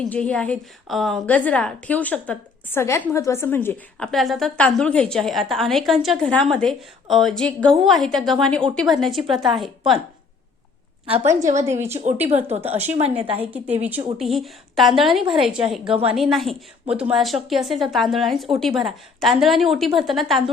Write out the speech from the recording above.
जेही आहेत गजरा ठेवू शकतात. सगळ्यात महत्त्वाचं म्हणजे आपल्याला आता तांदूळ घ्यायचे आहे. आता अनेकांच्या घरामध्ये जे गहू आहे त्या गव्हाने ओटी भरण्याची प्रथा आहे, पण आपण जेव्हा देवीची ओटी भरतो तर अशी मान्यता आहे की देवीची ओटी ही तांदळाने भरायची आहे, गव्हाने नाही. मग तुम्हाला शक्य असेल तर तांदळानेच ओटी भरा. तांदळाने ओटी भरताना तांदूळ